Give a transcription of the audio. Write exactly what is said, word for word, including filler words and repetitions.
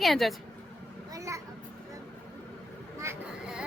ક્યાં જાય છે?